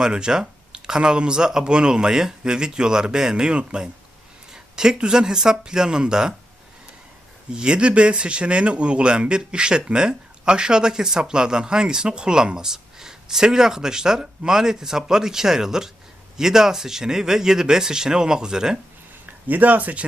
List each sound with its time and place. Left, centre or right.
0.0 s speech: centre
7.5 s speech: right
19.2 s speech: right